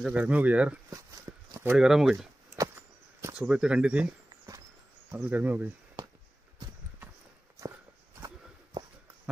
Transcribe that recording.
गर्मी हो गई यार, बड़ी गर्म हो गई। सुबह इतनी ठंडी थी, अभी गर्मी हो गई।